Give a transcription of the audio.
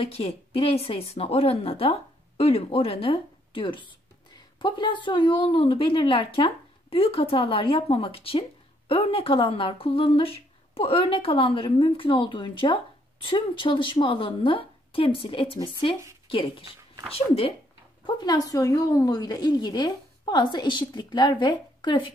Birey sayısına oranına da ölüm oranı diyoruz. Popülasyon yoğunluğunu belirlerken büyük hatalar yapmamak için örnek alanlar kullanılır. Bu örnek alanların mümkün olduğunca tüm çalışma alanını temsil etmesi gerekir. Şimdi popülasyon yoğunluğuyla ilgili bazı eşitlikler ve grafik.